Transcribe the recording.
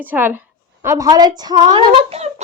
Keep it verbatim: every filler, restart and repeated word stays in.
ছাড়, আর ভালো ছাড় আমাকে।